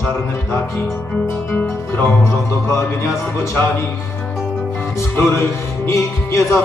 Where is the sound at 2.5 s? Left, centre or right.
Left.